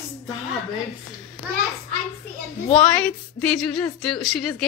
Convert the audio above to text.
Stop, babe. Yes, I see. What did you just do? She just gave.